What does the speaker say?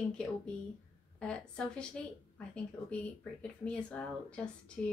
Think it will be, selfishly, I think it will be pretty good for me as well, just to